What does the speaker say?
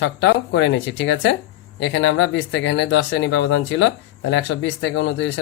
ছকটাও করে নিয়েছি, ঠিক আছে। এখানে আমরা 20 থেকে, এখানে 10 শ্রেণী ব্যবধান ছিল, তাহলে 120 থেকে 29-এর।